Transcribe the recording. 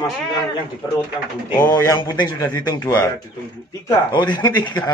Masih yang di perut, yang bunting. Oh, yang bunting sudah dihitung dua. Ya, dihitung tiga. Oh, dihitung tiga.